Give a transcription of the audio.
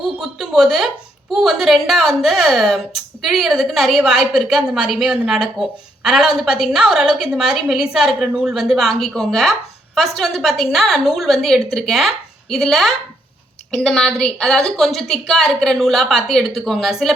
பூ குத்தும் போது பூ வந்து ரெண்டாக வந்து கிழியறதுக்கு நிறைய வாய்ப்பு இருக்குது. அந்த மாதிரியுமே வந்து நடக்கும். அதனால் வந்து பார்த்திங்கன்னா ஓரளவுக்கு இந்த மாதிரி மெலிசாக இருக்கிற நூல் வந்து வாங்கிக்கோங்க. ஃபர்ஸ்ட் வந்து பார்த்திங்கன்னா நான் நூல் வந்து எடுத்திருக்கேன். இதில் இந்த மாதிரி, அதாவது கொஞ்சம் திக்காக இருக்கிற நூலாக பார்த்து எடுத்துக்கோங்க. சில